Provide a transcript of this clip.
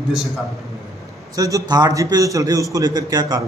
उद्देश्य था मीटिंग लेने का। सर, जो थार जीपें जो चल रही है उसको लेकर क्या कार्रवाई?